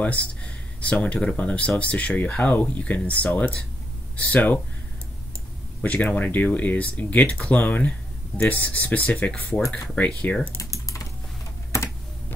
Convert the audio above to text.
Someone took it upon themselves to show you how you can install it. So what you're going to want to do is git clone this specific fork right here.